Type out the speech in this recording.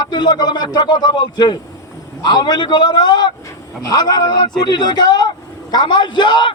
আব্দুল্লাহ কালাম একটা কথা বলছে, আওয়ামী লীগ হাজার হাজার কোটি টাকা কামাইছে।